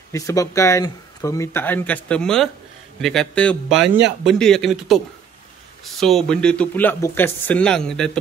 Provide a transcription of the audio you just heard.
Disebabkan permintaan customer, dia kata banyak benda yang kena tutup. So benda tu pula bukan senang dan